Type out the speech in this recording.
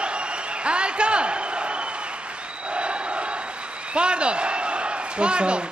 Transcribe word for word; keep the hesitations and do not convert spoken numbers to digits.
Erkan. Pardon. Pardon.